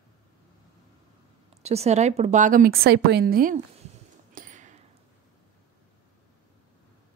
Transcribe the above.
చూసారా, ఇప్పుడు బాగా మిక్స్ అయిపోయింది.